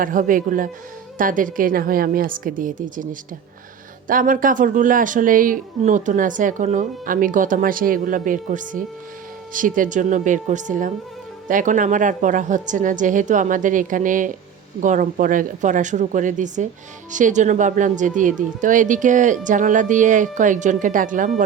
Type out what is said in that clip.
হবে এগুলা, তাদেরকে না হয় আমি আজকে দিয়ে দিই জিনিসটা। তো আমার কাপড়গুলো আসলেই নতুন আছে এখনও, আমি গত মাসে এগুলো বের করছি, শীতের জন্য বের করছিলাম। তো এখন আমার আর পরা হচ্ছে না, যেহেতু আমাদের এখানে গরম পড়া শুরু করে দিছে, সেই জন্য ভাবলাম যে দিয়ে দিই। তো এদিকে জানালা দিয়ে কয়েকজনকে ডাকলাম।